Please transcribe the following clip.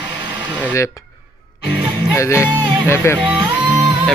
এই যে FM।